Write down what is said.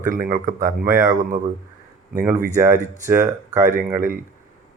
നിങ്ങൾക്ക് നന്മയാകുന്നത്, നിങ്ങൾ വിചാരിച്ച കാര്യങ്ങളിൽ.